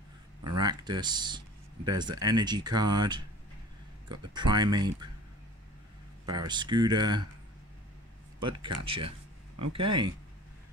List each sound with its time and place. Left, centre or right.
0.6 s speech: centre
4.5 s speech: centre
6.2 s speech: centre
8.5 s speech: centre
9.6 s speech: right